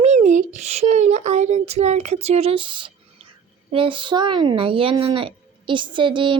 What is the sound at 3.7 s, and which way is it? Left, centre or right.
A child's voice, centre.